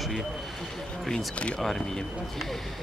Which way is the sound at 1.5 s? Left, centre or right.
Centre.